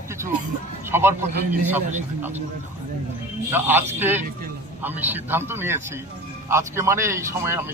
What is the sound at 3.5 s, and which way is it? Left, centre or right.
Speech, centre.